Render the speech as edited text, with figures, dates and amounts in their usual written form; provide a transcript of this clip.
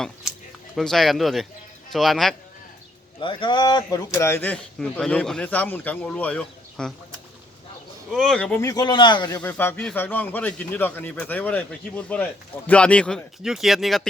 เบิ่งใส่กันด้วยสิสวรรค์ครับ หลายครับปลาดุกกระไดดิ ปลาดุก ตัวใหญ่พุ่นในสามหมุนขังอัวรั่วอยู่ ฮะ โอ้ยก็บ่มีโคโรนาก็เดี๋ยวไปฝากพี่ฝากน้องพอได้กินอยู่ดอกอันนี้ไปไสบ่ได้ไปขี้บุญบ่ได้ เดี๋ยวนี้อยู่เขตนี้ก็